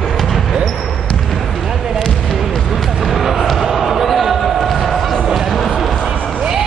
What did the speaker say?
¿Eh? Final de la NFL, 30 segundos, 2 millones de dólares. El anuncio.